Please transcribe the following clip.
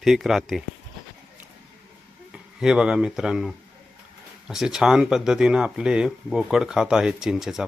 ठीक राहते. हे बघा मित्रांनो, असे छान पद्धतीनं आपले बोकड खात आहेत चिंचेचा.